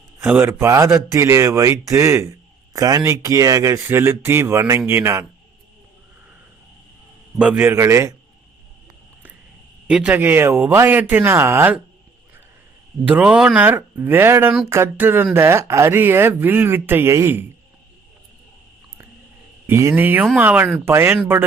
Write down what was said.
அவர் பாதத்திலே வைத்து காணிக்கையாக செலுத்தி வணங்கினான். பவ்யர்களே, இத்தகைய உபாயத்தினால் துரோணர் வேடன் கற்றிருந்த அரிய வில் வித்தையை இனியும் அவன் பயன்படுத்த.